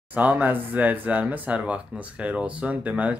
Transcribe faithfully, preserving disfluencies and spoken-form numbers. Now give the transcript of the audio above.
Salam əziz izləyicilərimiz, hər vaxtınız xeyir olsun. Deməli,